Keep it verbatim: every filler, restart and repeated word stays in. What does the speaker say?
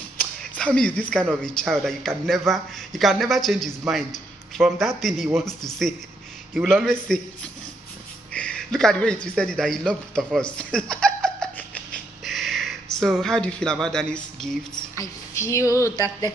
Sammy is this kind of a child that you can never, you can never change his mind from that thing he wants to say. He will always say it. Look at the way he twisted it that he loved both of us. So, how do you feel about Danny's gift? I feel that the